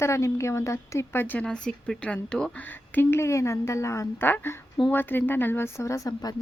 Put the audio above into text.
ಥರ ನಿಮಗೆ ಒಂದು 10-20 ಜನ ಸಿಕ್ಬಿಟ್ರಂತೂ ತಿಂಗಳಿಗೆ ನಂದಲ್ಲ ಅಂತ 30ರಿಂದ 40 ಸಾವಿರ ಸಂಪಾದನೆ.